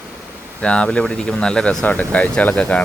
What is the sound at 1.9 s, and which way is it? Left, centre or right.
Speech, left.